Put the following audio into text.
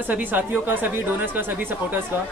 सभी साथियों का, सभी डोनर्स का, सभी सपोर्टर्स का।